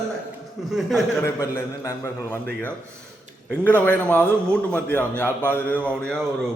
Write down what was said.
அக்கரைப்பட்டிலேருந்து நண்பர்கள் வந்திருக்கிறோம். எங்கட பயணமாவது 3 மத்தியானம் யாழ்ப்பாணத்திலிருந்து வவுனியா ஒரு